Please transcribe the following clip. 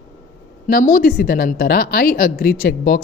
ನಮೂದಿಸಿದ ನಂತರ I agree checkbox.